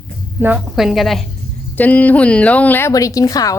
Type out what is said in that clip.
เนาะเพิ่นก็ได้ จนหุ่นลงแล้วบ่ได้กินข้าว